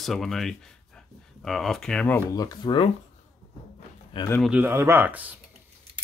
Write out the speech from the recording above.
So when I, off camera, we'll look through, and then we'll do the other box.